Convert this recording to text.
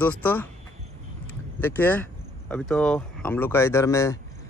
दोस्तों देखिए अभी तो हम लोग का इधर में।